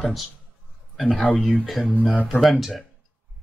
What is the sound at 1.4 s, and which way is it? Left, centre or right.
Speech, centre.